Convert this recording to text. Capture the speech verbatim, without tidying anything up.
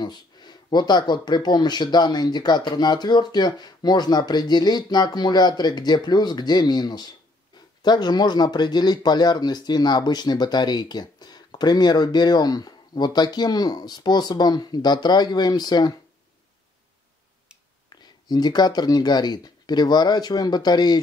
Вот так вот при помощи данной индикаторной отвертки можно определить на аккумуляторе, где плюс, где минус. Также можно определить полярность и на обычной батарейке. К примеру, берем вот таким способом, дотрагиваемся. Индикатор не горит. Переворачиваем батареечку.